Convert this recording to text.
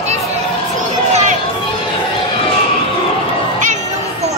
This is two types. And no more.